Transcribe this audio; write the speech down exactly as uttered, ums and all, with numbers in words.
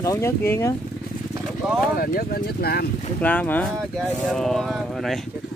Nổi nhất riêng á. Có là nhất đó, nhất Lam. Nhất Lam hả? Ờ, này.